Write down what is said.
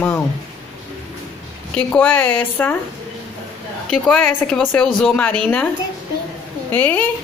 Mão. Que cor é essa? Que cor é essa que você usou, Marina? Hein?